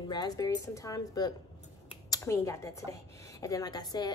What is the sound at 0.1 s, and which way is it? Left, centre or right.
A woman's voice, centre.